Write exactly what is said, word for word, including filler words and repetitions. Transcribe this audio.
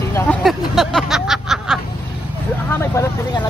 Ah, may balot dili nga.